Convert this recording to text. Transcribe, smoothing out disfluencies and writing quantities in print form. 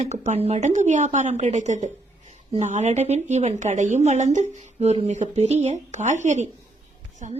பன்மடங்கு வியாபாரம் கிடைத்தது. நாளடைவில் இவன் கடையும் வளர்ந்து ஒரு மிகப்பெரிய காய்கறி.